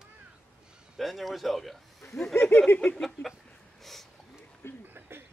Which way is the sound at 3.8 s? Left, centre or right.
Centre.